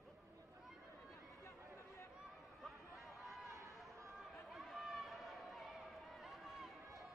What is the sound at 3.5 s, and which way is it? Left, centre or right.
Chatter, right.